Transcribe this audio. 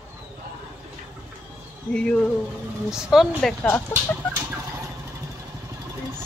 মোচন দেখা।